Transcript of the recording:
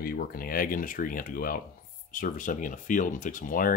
Maybe you work in the ag industry, you have to go out, service something in a field and fix some wiring.